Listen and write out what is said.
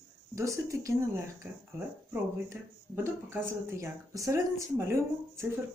Досить таки нелегке, але пробуйте. Буду показувати як. Посерединці малюємо циферку.